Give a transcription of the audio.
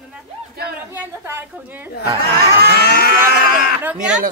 Yo bromeando estaba con él. Míralo.